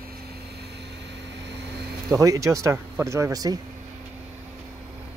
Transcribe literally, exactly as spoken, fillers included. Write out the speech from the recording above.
The height adjuster for the driver's seat.